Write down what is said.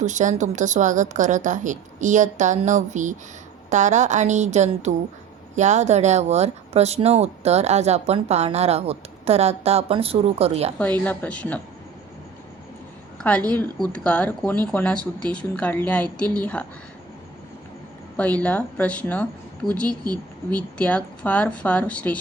तुषान तुमचं स्वागत करत आहे. इयत्ता 9वी, तारा आणि जंतू या धड्यावर प्रश्न उत्तर आज आपण पाहणार आहोत. तर आता आपण सुरू करूया. पहिला प्रश्न, खालील उद्गार कोणी कोणास उद्देशून काढले आहेत ते लिहा. पहिला प्रश्न, तुझी विद्या फार फार श्रेष्ठ.